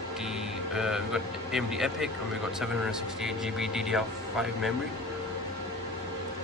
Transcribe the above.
We've got AMD EPYC, and we've got 768 GB DDR5 memory.